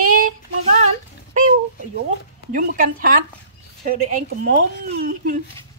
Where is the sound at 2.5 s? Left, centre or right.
Right.